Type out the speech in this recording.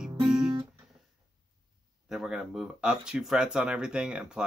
B. Then we're going to move up 2 frets on everything and